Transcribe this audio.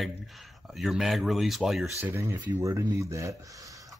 Your mag release while you're sitting if you were to need that.